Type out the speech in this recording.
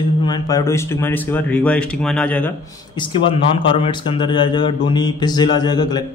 पायरिडोस्टिग्माइन, इसके बाद रिवास्टिग्माइन आ जाएगा। इसके बाद नॉन कार्बामेट्स के अंदर आ जाएगा डोनीपेजिल आ जाएगा,